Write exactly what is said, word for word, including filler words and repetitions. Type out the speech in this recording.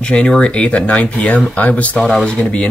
January eighth at nine P M, I was thought I was gonna be in.